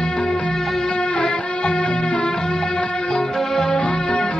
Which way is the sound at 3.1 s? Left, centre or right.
Centre.